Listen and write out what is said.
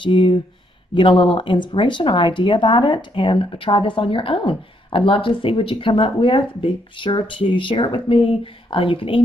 You get a little inspiration or idea about it and try this on your own. I'd love to see what you come up with. Be sure to share it with me. You can email.